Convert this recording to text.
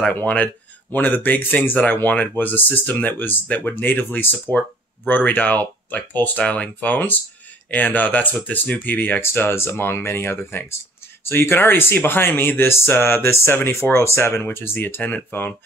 I wanted. One of the big things that I wanted was a system that would natively support rotary dial, like pulse dialing phones. And that's what this NewPBX does, among many other things. So you can already see behind me this 7407, which is the attendant phone.